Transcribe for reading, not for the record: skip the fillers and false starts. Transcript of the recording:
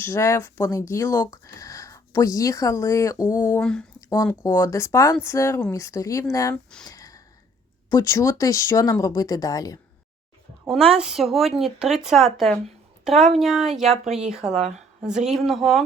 Вже в понеділок поїхали у онкодиспансер, у місто Рівне, почути, що нам робити далі. У нас сьогодні 30 травня, я приїхала з Рівного.